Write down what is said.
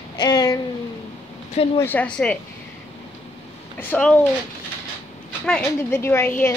And pretty much that's it. So, I might end the video right here.